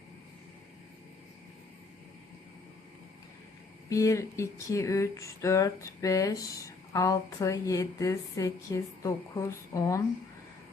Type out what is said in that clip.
1, 2, 3, 4, 5, 6, 7, 8, 9, 10.